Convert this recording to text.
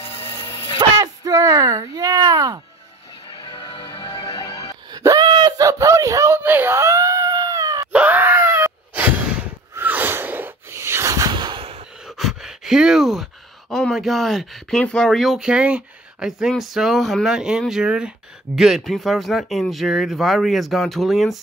Faster! Yeah! Ah, somebody help me! Ah! Ah! Phew! Oh my god. Pink Flower, you okay? I think so. I'm not injured. Good. Pink Flower's not injured. Viri has gone totally insane.